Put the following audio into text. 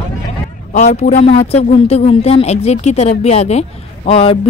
और पूरा महोत्सव घूमते घूमते हम एग्जिट की तरफ भी आ गए और।